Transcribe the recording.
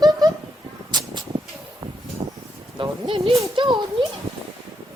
โดนแน่ๆเจ้านี้